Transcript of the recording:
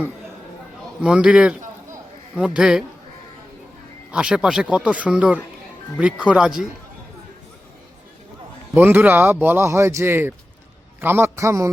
মন্দিরের মধ্যে আশেপাশে কত সুন্দর বৃক্ষরাজি। বন্ধুরা, বলা হয় যে কামাখ্যা।